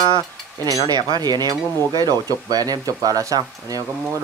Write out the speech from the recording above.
cái này nó đẹp á thì anh em có mua cái đồ chụp về anh em chụp vào là xong. Anh em có mua.